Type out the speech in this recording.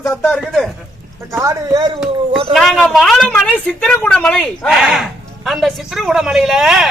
சத்தா இருக்குது. காடு ஏறி. நாங்க வாழும் மலை சித்திரகூட மலை. அந்த சித்திரகூட மலையில.